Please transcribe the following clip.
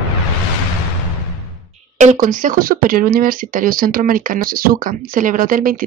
El Consejo Superior Universitario Centroamericano CESUCA celebró del